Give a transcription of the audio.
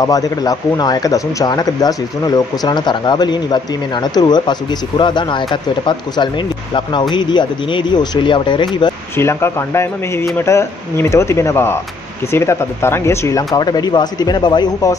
ආබාධයකට ලක් වූ නායක දසුන් ශානක 2023 ලෝක කුසලාන තරඟාවලියෙන් ඉවත් වීමෙන් අනතුරුව පසුගිය සිකුරාදා නායකත්වයට පත් කුසල් මෙන්ඩිස් ලක්නව්හිදී අද දිනේදී ඕස්ට්‍රේලියාවට එරෙහිව ශ්‍රී ලංකා කණ්ඩායම මෙහෙයවීමට නියමිතව තිබෙනවා. කෙසේ වෙතත් අද තරඟයේ ශ්‍රී ලංකාවට වැඩි වාසි තිබෙන බවයි ඔහු.